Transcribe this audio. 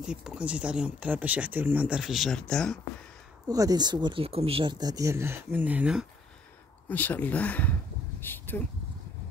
Des pots كنزيد عليهم التراب باش يعطيو المنظر في الجردة. وغادي نصور لكم الجردة ديال من هنا ما شاء الله. شفتوا؟